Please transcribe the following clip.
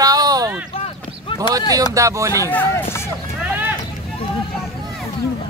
Out. बहुत ही उम्दा bowling.